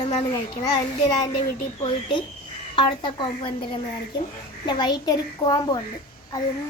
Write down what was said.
എന്നാണ് കഴിക്കുന്നത്. അതിന്റെ ഞാൻ എന്റെ വീട്ടിൽ പോയിട്ട് അവിടുത്തെ കോമ്പോ എന്തിനെന്ന് കാണിക്കും. പിന്നെ വൈകിട്ടൊരു കോമ്പോ ഉണ്ട്, അത്.